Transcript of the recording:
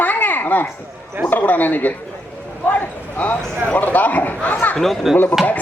அண்ணா விட்டுறக்கூடாது இன்னைக்கு. ஓடுறதா? உங்களை.